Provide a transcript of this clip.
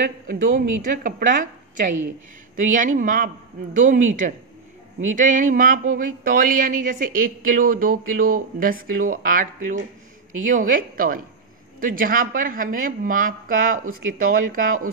2 metre कपड़ा चाहिए, तो यानी माप 2 मीटर, मीटर यानी माप हो गई। तौल यानी जैसे 1 kilo, 2 kilo, 10 kilo, 8 kilo, ये हो गए तौल। तो जहाँ पर हमें माप का, उसके तौल का,